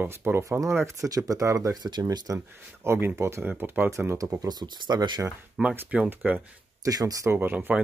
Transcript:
Sporo fanu, ale jak chcecie petardę, chcecie mieć ten ogień pod palcem, no to po prostu wstawia się max piątkę, 1100 uważam fajne.